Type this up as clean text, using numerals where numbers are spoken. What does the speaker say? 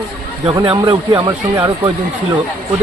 যখনই আমরা উঠি, আমার সঙ্গে আরও কয়েকজন ছিল, ওদের।